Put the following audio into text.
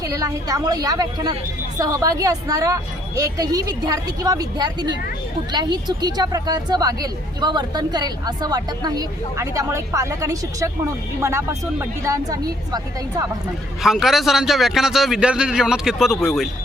केलेला आहे. त्यामुळे या व्याख्यानात सहभागी असणारा एकही विद्यार्थी किंवा विद्यार्थिनी कुठल्याही चुकीच्या प्रकारचं वागेल किंवा वर्तन करेल असं वाटत नाही आणि त्यामुळे एक पालक आणि शिक्षक म्हणून मी मनापासून बंटीदांचा आणि स्वातीताईंचा आभार मानते. हंकारे सरांच्या व्याख्यानाचा विद्यार्थ्यांच्या जीवनात कितपत उपयोग होईल?